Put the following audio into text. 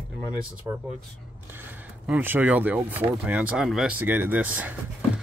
I need some spark plugs. I'm going to show you all the old floor pans. I investigated this.